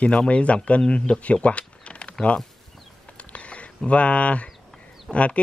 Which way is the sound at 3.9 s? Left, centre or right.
Left.